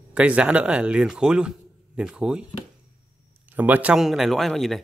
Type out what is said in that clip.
Cái giá đỡ này liền khối luôn, liền khối. Và trong cái này lõi bác nhìn này.